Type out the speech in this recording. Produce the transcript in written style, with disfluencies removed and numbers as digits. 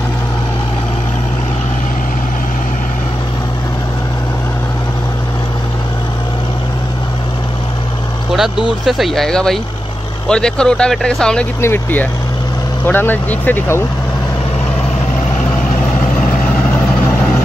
थोड़ा दूर से सही आएगा भाई। और देखो रोटावेटर के सामने कितनी मिट्टी है, थोड़ा नजदीक से दिखाऊं।